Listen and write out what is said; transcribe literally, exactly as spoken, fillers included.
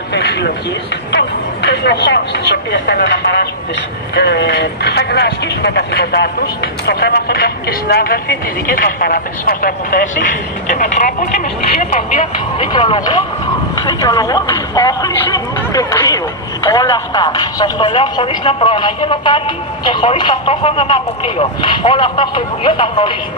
Επιλογής των περιοχών στις οποίες θέλουν να παράσχουν τις, ε, να ασκήσουν τα καθήκοντά τους. Το θέμα αυτό το έχουν και συνάδελφοι της δικής μας παράταξης, μας το έχουν θέσει και με τρόπο και με στοιχεία τα οποία δικαιολογούν, δικαιολογούν την όχληση του Υπουργείου. Όλα αυτά σας το λέω χωρίς να προαναγγέλλω κάτι και χωρίς ταυτόχρονα να αποκλείω. Όλα αυτά στο Υπουργείο τα γνωρίζουμε.